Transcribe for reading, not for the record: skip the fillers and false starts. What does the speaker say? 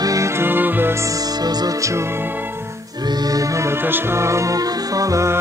Lesz az a csók, rémületes álmok falán.